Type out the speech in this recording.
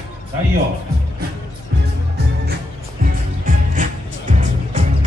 Dario.